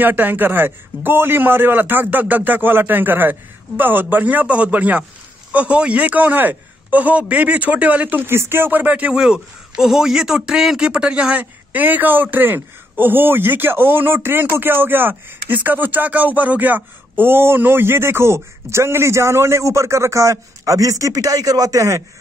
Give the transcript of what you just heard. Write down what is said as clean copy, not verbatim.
Tanker है, गोली मारने वाला धक धक धक धक वाला टैंकर है। बहुत बढ़िया बहुत बढ़िया। ओहो ये कौन है? ओहो बेबी छोटे वाले, तुम किसके ऊपर बैठे हुए हो? ओहो ये तो ट्रेन की पटरियां हैं, एक और ट्रेन। ओहो ये क्या? ओ नो, ट्रेन को क्या हो गया? इसका तो चाका ऊपर हो गया। ओ नो, ये देखो जंगली जानवर ने ऊपर कर रखा है, अभी इसकी पिटाई करवाते हैं।